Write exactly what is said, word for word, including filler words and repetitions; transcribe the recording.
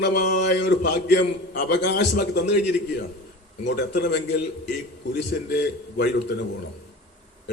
ഒരു ഭാഗ്യം അവകാശമാക്കി തന്നു കഴിഞ്ഞിരിക്കുകയാണ്. അങ്ങോട്ട് എത്തണമെങ്കിൽ ഈ കുരിശിന്റെ വഴിയിലൂടെ തന്നെ പോകണം.